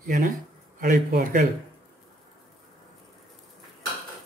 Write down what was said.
என அழைப்பார்கள்.